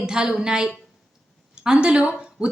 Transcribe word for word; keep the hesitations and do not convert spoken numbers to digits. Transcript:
తీర్థాలు ఉన్నాయి. అందులో.